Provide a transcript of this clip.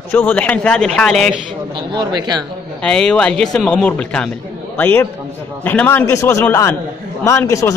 شوفوا دحين في هذه الحالة إيش؟ مغمور بالكامل. أيوه، الجسم مغمور بالكامل. طيب نحن ما نقيس وزنه الآن، ما نقيس وزنه.